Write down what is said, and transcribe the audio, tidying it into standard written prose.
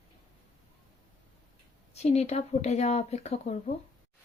চিনিটা ফুটে যাওয়া অপেক্ষা করব।